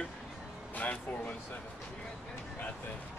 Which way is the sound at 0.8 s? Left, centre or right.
Left.